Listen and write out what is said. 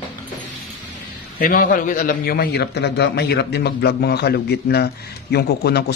Hey mga kalugit, alam niyo, mahirap talaga, mahirap din mag-vlog mga kalugit na yung kuko ng